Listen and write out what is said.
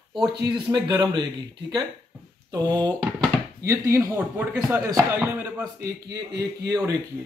और चीज़ इसमें गर्म रहेगी, ठीक है। तो ये तीन हॉटपॉट के स्टाइल है मेरे पास, एक ये, एक ये और एक ये।